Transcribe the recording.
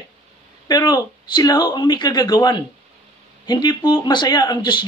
Pero sila ho ang may kagagawan. Hindi po masaya ang Diyos.